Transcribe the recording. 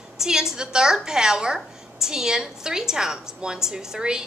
10 to the third power, 10 3 times. 1, 2, 3.